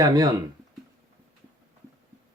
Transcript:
하면.